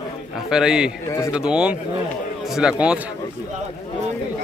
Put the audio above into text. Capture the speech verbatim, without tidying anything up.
A fera aí, torcida do homem, torcida contra.